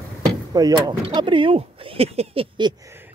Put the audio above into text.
Aí, ó, abriu.